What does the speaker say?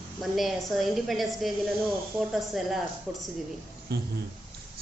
ಮೊನ್ನೆ independence day ದಿನವೂ photos ಎಲ್ಲ ಕೊಡಿಸಿದ್ದೀವಿ. ಹ್ಞೂ ಹ್ಞೂ.